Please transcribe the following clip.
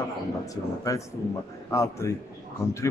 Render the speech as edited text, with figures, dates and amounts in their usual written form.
Fondazione Paestum, altri contributi.